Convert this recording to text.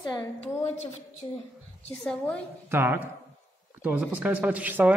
Против часовой. Так. Кто запускается против часовой?